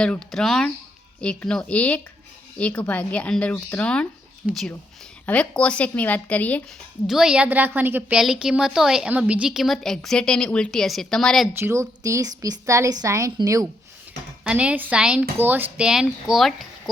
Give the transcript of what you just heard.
Route 3, એકનો એક, એક ભાગ્યા under root 3, 0. હવે કોસેકની વાત કરીએ. જો યાદ રાખવાની કે પહેલી કિંમત હોય એમાં બીજી કિંમત એક્ઝેક્ટ એની ઉલટી હશે. તમારે આ 0, 30, 45, 60, 90 અને sine, cos, tan, cot.